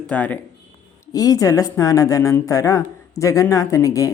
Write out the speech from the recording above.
ಈ ಜಲಸ್ನಾನದ ನಂತರ ಜಗನ್ನಾಥನಿಗೆ.